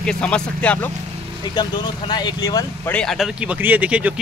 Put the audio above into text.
के समझ सकते हैं आप लोग, एकदम दोनों थना एक लेवल, बड़े अडर की बकरी है। देखिए जो कि।